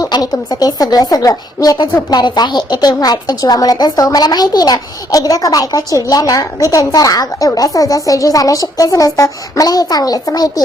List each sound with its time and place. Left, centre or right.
0.0 s a woman's voice: left
2.0 s a woman's voice: left